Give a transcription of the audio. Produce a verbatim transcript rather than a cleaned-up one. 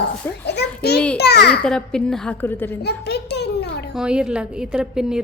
ಅನಿಸುತ್ತೆ. ಇಲ್ಲಿ ಈ ಥರ ಪಿನ್ ಹಾಕಿರೋದ್ರಿಂದ, ಹ್ಞೂ, ಇರ್ಲ, ಈ ಥರ ಪಿನ್.